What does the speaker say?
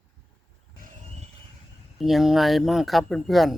ยังไงมั่งครับเพื่อนๆ